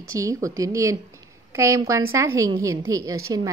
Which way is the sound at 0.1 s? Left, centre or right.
Centre.